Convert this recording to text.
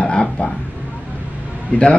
Apa? Di dalam